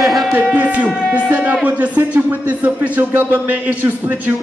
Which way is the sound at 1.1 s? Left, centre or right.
Centre.